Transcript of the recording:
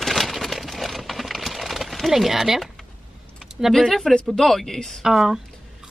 Hur länge är det? Vi träffades på dagis. Ja.